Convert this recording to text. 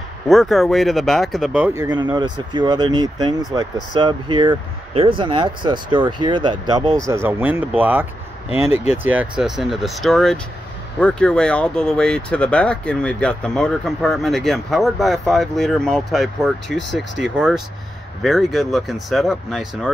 Work our way to the back of the boat. You're going to notice a few other neat things like the sub here. There is an access door here that doubles as a wind block, and it gets you access into the storage. Work your way all the way to the back, and we've got the motor compartment, again powered by a 5-liter multi-port 260 horse. Very good looking setup, nice and organized.